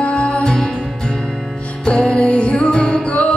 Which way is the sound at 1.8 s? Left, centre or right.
Left.